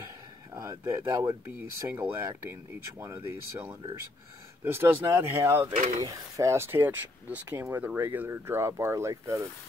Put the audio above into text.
That would be single acting each one of these cylinders. This does not have a fast hitch. This came with a regular drawbar like the